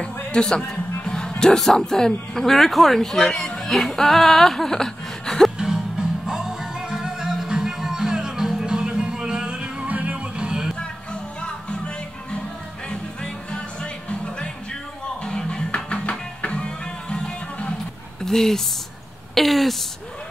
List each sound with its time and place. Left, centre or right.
0.0 s a sound: centre
1.4 s speech: centre
5.6 s music: centre
12.9 s music: centre
18.2 s speech: centre
19.3 s a sound: centre